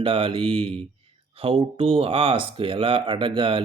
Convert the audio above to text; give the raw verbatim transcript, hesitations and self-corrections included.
ఉండాలి. How to ask, ఎలా అడగాలి.